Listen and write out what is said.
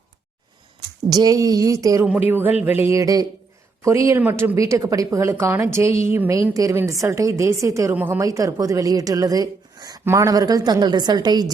JEE தேர்வு முடிவுகள் வெளியீடு. பொறியியல் மற்றும் பிடெக் படிப்புகளுக்கான ஜேஇஇ மெயின் தேர்வின் ரிசல்ட்டை தேசிய தேர்வு முகமை தற்போது வெளியிட்டுள்ளது. மாணவர்கள் தங்கள் ரிசல்ட்டை.